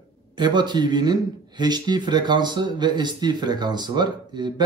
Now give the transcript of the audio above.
EBA TV'nin HD frekansı ve SD frekansı var.